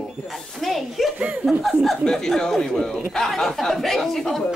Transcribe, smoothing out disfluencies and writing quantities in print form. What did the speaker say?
That's me. Betty Tony World.